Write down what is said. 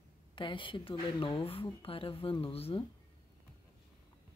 Teste do Lenovo para Vanusa.